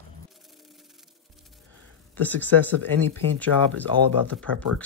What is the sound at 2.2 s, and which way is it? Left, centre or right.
Speech, centre.